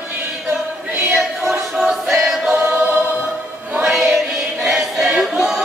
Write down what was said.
Гріє душу село, моє рідне село.